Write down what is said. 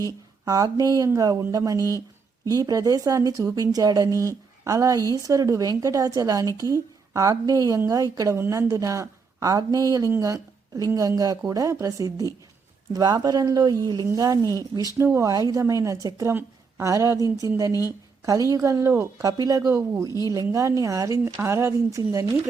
ఆగ్నేయంగా ఉండమని ఈ ప్రదేశాన్ని చూపించాడని, అలా ఈశ్వరుడు వెంకటాచలానికి ఆగ్నేయంగా ఇక్కడ ఉన్నందున ఆగ్నేయ లింగంగా కూడా ప్రసిద్ధి. ద్వాపరంలో ఈ లింగాన్ని విష్ణువు ఆయుధమైన చక్రం ఆరాధించిందని, కలియుగంలో కపిలగోవు ఈ లింగాన్ని ఆరాధించిందని.